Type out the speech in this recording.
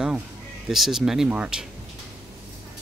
This is MiniMart.